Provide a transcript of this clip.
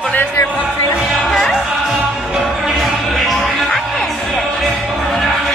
What is your puppy? Huh? I can't.